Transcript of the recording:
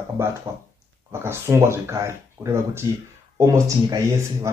Vakabatwa, vakasungwa zvekare, kureva kuti almost nyika yese.